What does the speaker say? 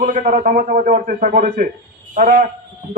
তারা ধামাচাপা দেওয়ার চেষ্টা করেছে। তারা।